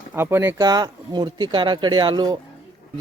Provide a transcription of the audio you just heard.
आपण एका मूर्तिकाराकडे आलो.